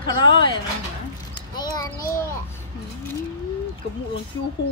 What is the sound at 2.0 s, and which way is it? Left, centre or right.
Speech, left.